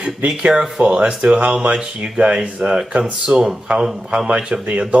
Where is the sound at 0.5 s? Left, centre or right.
Right.